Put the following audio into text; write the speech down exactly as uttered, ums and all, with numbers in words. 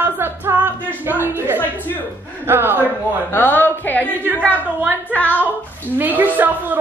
Up top. There's not. There's like two. Oh. There's like one. Okay, I need you to grab the one towel. Make yourself a little.